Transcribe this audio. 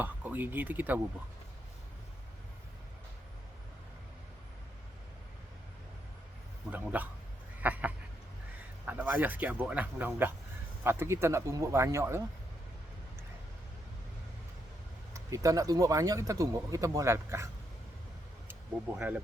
Kok gigi tu kito bubuh. Mudoh-mudoh. Takdok payoh sikit abuk nah, mudoh-mudoh. Lepah tu kito nok tumbuk banyok tu. Kito nok tumbuk banyok, kito tumbuk, kito bubuh dale bekah. Bubuh dale.